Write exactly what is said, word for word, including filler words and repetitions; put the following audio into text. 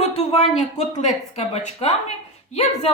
Готування котлет з кабачками я взяла.